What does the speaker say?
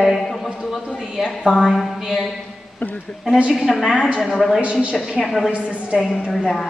¿Cómo estuvo tu día? Fine. Bien. And as you can imagine, a relationship can't really sustain through that.